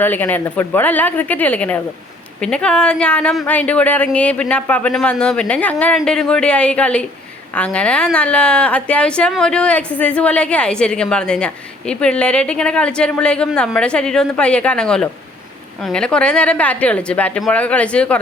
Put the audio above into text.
കളിക്കണമായിരുന്നു. ഫുട്ബോളല്ല, cricket കളിക്കണമായിരുന്നു. പിന്നെ ഞാനും അതിന്റെ കൂടെ ഇറങ്ങി. പിന്നെ അപ്പാപ്പനും വന്നു. പിന്നെ ഞങ്ങൾ രണ്ടുപേരും കൂടിയായി കളി. അങ്ങനെ നല്ല അത്യാവശ്യം ഒരു എക്സസൈസ് പോലെയൊക്കെ ആയി ശരിക്കും പറഞ്ഞു കഴിഞ്ഞാൽ. ഈ പിള്ളേരായിട്ട് ഇങ്ങനെ കളിച്ച് വരുമ്പോഴേക്കും നമ്മുടെ ശരീരം ഒന്ന് പയ്യൊക്കെ അനങ്ങുമല്ലോ. അങ്ങനെ കുറേ നേരം ബാറ്റ് കളിച്ചു, ബാറ്റും ബോളൊക്കെ കളിച്ച്.